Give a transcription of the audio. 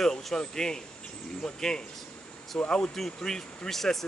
We're trying to gain. We want gains. So I would do three sets.